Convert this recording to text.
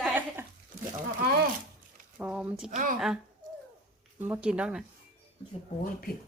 เอา อ๋อ มันสิกิน อ่ะ มันบ่กินดอกนะ จะปูให้เผ็ด